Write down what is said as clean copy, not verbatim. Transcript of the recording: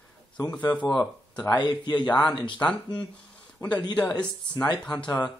So ungefähr vor 3, 4 Jahren entstanden. Und der Leader ist Snipe Hunter.